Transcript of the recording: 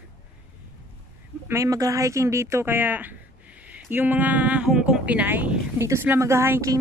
May mag-hiking dito kaya yung mga Hong Kong Pinay, dito sila mag-hiking.